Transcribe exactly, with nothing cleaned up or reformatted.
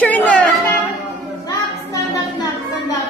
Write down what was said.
Picture na. Nak, stand up, nak, stand up.